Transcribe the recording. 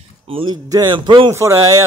I'm gonna leave the damn boom for the